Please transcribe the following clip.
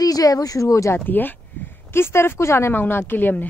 जो है वो शुरू हो जाती है। किस तरफ को जाना है माहूंनाग के लिए हमने?